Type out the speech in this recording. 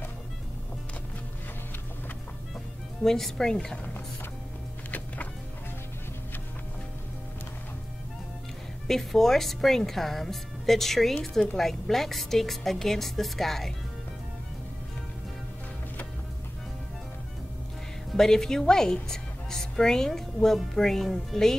When spring comes. Before spring comes, the trees look like black sticks against the sky. But if you wait, spring will bring leaves.